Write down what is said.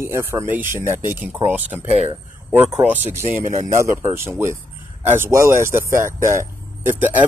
Information that they can cross-compare or cross-examine another person with, as well as the fact that if the